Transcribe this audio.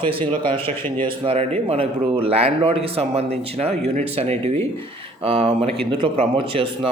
ఫేసింగ్లో కన్స్ట్రక్షన్ చేస్తున్నారండి. మనం ఇప్పుడు ల్యాండ్ లార్డ్కి సంబంధించిన యూనిట్స్ అనేటివి మనకి ఇందులో ప్రమోట్ చేస్తున్నాం.